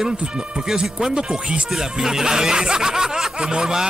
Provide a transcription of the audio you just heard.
Tus... No, porque decir, ¿cuándo cogiste la primera vez? ¿Cómo va?